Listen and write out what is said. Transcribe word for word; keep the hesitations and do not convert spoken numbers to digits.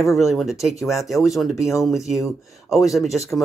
Never really wanted to take you out. They always wanted to be home with you. Always let me just come